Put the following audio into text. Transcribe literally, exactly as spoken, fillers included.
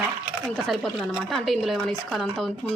ఇంకా సరిపోతుంది అనమాట. అంటే ఇందులో ఏమైనా ఇసుక అదంతా.